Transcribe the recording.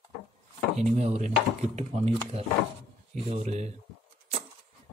Anyway அவர் எனக்கு gift பண்ணியிருக்கார். இது ஒரு.